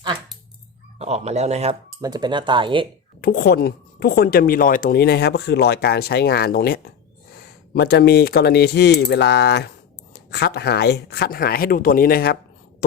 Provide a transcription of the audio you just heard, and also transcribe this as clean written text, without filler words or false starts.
อ่ะ เอาออกมาแล้วนะครับ มันจะเป็นหน้าตาอย่างนี้ ทุกคนจะมีรอยตรงนี้นะครับ ก็คือรอยการใช้งานตรงนี้ มันจะมีกรณีที่เวลา คลัตช์หายคลัตช์หายให้ดูตัวนี้นะครับ